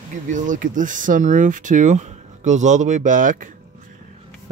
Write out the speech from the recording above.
Give you a look at this sunroof too. Goes all the way back.